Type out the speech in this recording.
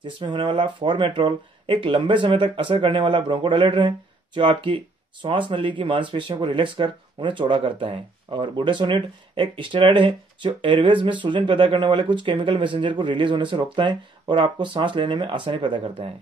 जिसमें होने वाला फॉर्मेट्रोल एक लंबे समय तक असर करने वाला ब्रोंकोडायलेटर है जो आपकी श्वास नली की मांसपेशियों को रिलैक्स कर उन्हें चौड़ा करता है। और बुडेसोनिड एक स्टेरॉइड है जो एयरवेज में सूजन पैदा करने वाले कुछ केमिकल मैसेंजर को रिलीज होने से रोकता है और आपको सांस लेने में आसानी पैदा करता है।